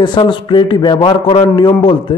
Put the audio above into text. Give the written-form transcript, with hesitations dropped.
nasal স্প্রেটি ব্যবহার করার নিয়ম বলতে